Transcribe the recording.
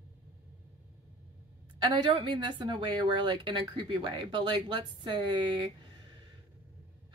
And I don't mean this in a way where like in a creepy way, but like let's say